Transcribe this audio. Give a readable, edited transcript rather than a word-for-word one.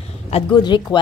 At good request.